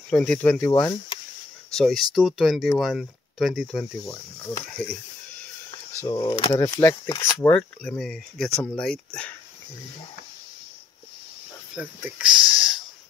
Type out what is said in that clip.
2021. So it's 2/21/2021. Okay. So the Reflectix work. Let me get some light. Okay. Reflectix.